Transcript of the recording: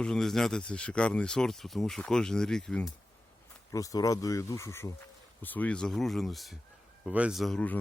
Можу не зняти цей шикарний сорт, тому що кожен рік він просто радує душу, що по своїй загруженості весь загружений.